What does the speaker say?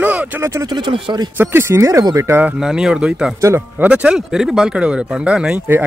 चलो चलो चलो चलो चलो, सॉरी, सबकी सीनियर है वो बेटा, नानी और दोईता। चलो राधा चल, तेरे भी बाल खड़े हो रहे पांडा। नहीं।